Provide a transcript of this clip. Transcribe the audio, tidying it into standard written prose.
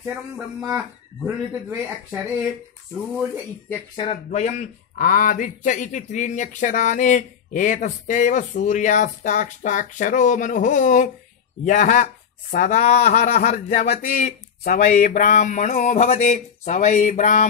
अक्षरं ब्रह्म घृणिति द्वे अक्षरे सूर्य इत्यक्षरद्वयम् आदित्य इति त्रीण्यक्षराणि एतस्यैव सूर्याष्टाक्षरो मनुः। यः सदाहरहर्जवति स वै ब्राह्मणो भवति स वै।